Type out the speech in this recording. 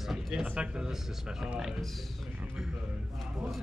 Effect of this is special. Thanks.